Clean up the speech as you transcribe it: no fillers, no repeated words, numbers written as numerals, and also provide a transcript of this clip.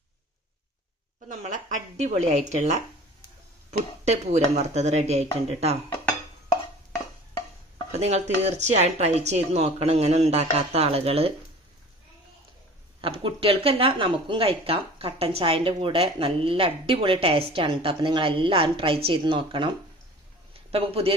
അപ്പോൾ നമ്മളെ അടിപൊളിയായിട്ടുള്ള പുട്ട് പൂരം വറുത്തത് റെഡി ആയിട്ടുണ്ട് കേട്ടോ. അപ്പോൾ നിങ്ങൾ തീർച്ചയായും ട്രൈ ചെയ്ത് നോക്കണം, ഇങ്ങനെ ഉണ്ടാക്കാത്ത ആളുകൾ. അപ്പോൾ കുട്ടികൾക്കല്ല, നമുക്കും കഴിക്കാം. കട്ടൻ ചായന്റെ കൂടെ നല്ല അടിപൊളി ടേസ്റ്റാണ് കേട്ടോ. അപ്പോൾ നിങ്ങളെല്ലാവരും ട്രൈ ചെയ്ത് നോക്കണം. അപ്പോൾ നമുക്ക് പുതിയ